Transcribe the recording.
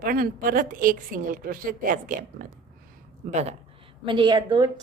पण परत एक सिंगल क्रोशे त्याच गॅपमध्ये. बघा, म्हणजे या दोन.